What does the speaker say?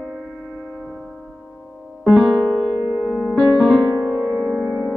(no speech)